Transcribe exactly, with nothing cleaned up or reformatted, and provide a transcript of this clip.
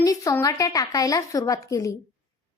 सोंगाट्या टाकायला सुरुवात केली.